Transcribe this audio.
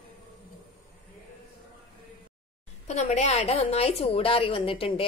അപ്പൊ നമ്മുടെ അട നന്നായി ചൂടാറി വന്നിട്ടുണ്ട്.